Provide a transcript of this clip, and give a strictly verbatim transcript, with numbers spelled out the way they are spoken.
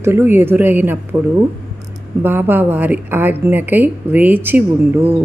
ఎదురైనప్పుడు బాబావారి ఆజ్ఞకై వేచి ఉండు.